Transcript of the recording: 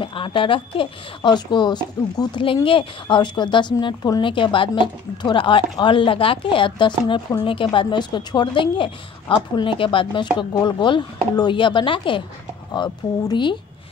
आटा रख के और उसको गूँथ लेंगे और उसको 10 मिनट फूलने के बाद में थोड़ा ऑयल लगा के और 10 मिनट फूलने के बाद में उसको छोड़ देंगे। और फूलने के बाद में उसको गोल गोल लोइया बना के और पूरी।